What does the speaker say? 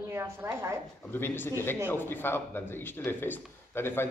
Freiheit. Aber du wendest dich direkt auf die Farben an. Also ich stelle fest, deine